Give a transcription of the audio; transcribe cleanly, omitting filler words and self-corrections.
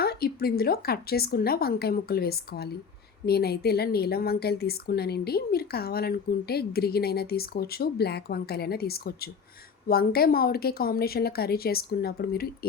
ఇప్పుడు ఇందులో కట్ చేసుకున్న వంకాయ ముక్కలు వేసుకోవాలి. నేనైతే ఇలా నీలం వంకాయలు తీసుకున్నానండి. మీరు కావాలనుకుంటే గ్రీన్ అయినా తీసుకోవచ్చు, బ్లాక్ వంకాయలైనా తీసుకోవచ్చు. వంకాయ మామిడికాయ కాంబినేషన్లో కర్రీ చేసుకున్నప్పుడు మీరు